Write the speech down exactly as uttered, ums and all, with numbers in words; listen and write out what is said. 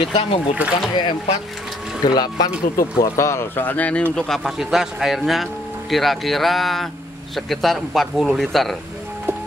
Kita membutuhkan E empat delapan tutup botol, soalnya ini untuk kapasitas airnya kira-kira sekitar empat puluh liter.